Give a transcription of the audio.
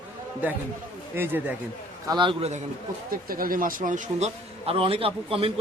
দেখেন, এই যে দেখেন কালারগুলো দেখেন, প্রত্যেকটা কালারই মাশাআল্লাহ অনেক সুন্দর। আর অনেক আপু কমেন্ট।